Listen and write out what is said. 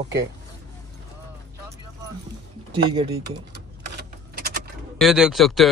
Okay ठीक है ठीक है। ये देख सकते हैं।